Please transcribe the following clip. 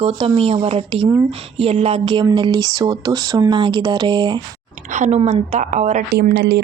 ಗೌತಮಿಯವರ team ಎಲ್ಲ ಗೇಮ್ನಲ್ಲಿ ಸೋತು ಸುಣ್ಣ ಆಗಿದ್ದಾರೆ. ಹನುಮಂತ ಅವರ ಟೀಮ್ನಲ್ಲಿ.